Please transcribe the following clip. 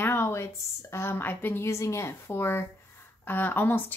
Now it's, I've been using it for almost